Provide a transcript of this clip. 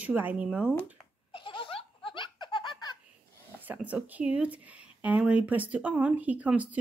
Churaumi mode. Sounds so cute. And when we press to on, he comes to